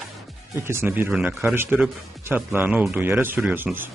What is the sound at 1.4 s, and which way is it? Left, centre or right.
Speech, right.